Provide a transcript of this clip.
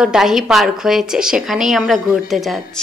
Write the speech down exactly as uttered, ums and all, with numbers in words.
ডাহি park হয়েছে, সেখানেই আমরা ঘুরতে যাচ্ছি।